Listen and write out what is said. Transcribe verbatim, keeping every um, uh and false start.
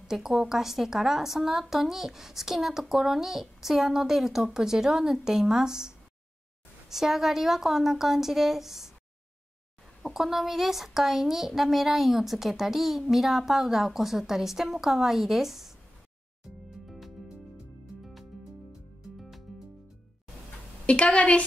て硬化してから、その後に好きなところにツヤの出るトップジェルを塗っています。仕上がりはこんな感じです。お好みで境にラメラインをつけたり、ミラーパウダーをこすったりしても可愛いです。いかがでし